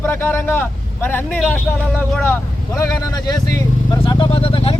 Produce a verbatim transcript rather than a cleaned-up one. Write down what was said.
ప్రకారంగా మరి అన్ని రాష్ట్రాలలో కూడా కులగణన చేసి మరి చట్టబద్ధత కల్పి.